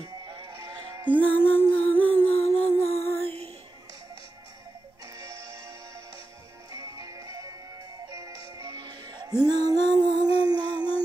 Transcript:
La la la la la la la. La la la la la la.